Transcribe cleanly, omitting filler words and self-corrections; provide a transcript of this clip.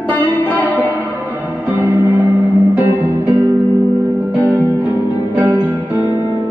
(no speech)